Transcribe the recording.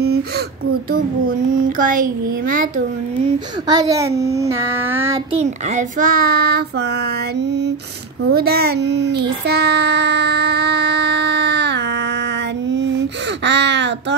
كتب قيمة وجنات ألفافا هدى النساء.